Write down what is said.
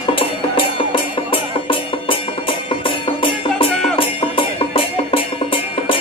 (no speech)